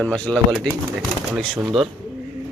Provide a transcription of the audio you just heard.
মাশাআল্লাহ কোয়ালিটি দেখেন অনেক সুন্দর।